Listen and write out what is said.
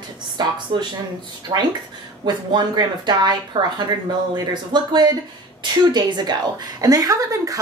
Stock solution strength with 1 gram of dye per 100 milliliters of liquid 2 days ago. And they haven't been covered.